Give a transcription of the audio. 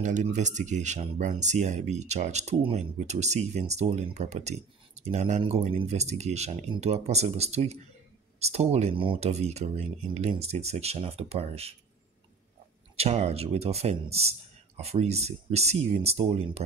Investigation Branch CIB charged two men with receiving stolen property in an ongoing investigation into a possible stolen motor vehicle ring in Linstead section of the parish. Charged with offense of receiving stolen property.